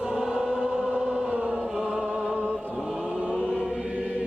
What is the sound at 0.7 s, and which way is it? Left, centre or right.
Choir, right.